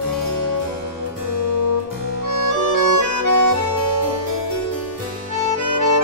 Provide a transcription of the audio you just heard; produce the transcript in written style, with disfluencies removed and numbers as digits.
(no speech)